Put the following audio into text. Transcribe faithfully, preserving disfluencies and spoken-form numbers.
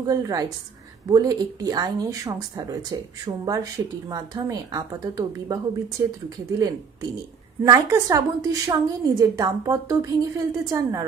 Rights বলে একটি আইনের সংস্থা রয়েছে। সোমবার সেটির মাধ্যমে আপাতত বিবাহ বিচ্ছেদ রুখে দিলেন তিনি। নায়িকা শ্রাবন্তীর সঙ্গে নিজের দাম্পত্য ভেঙে ফেলতে চান না।